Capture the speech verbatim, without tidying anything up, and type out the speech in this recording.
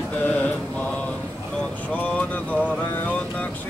Των σών δωρεών.